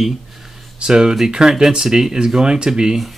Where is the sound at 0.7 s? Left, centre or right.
Centre.